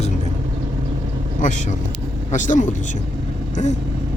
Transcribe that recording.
Kızım benim. Maşallah. Hasta mı oldun sen? He?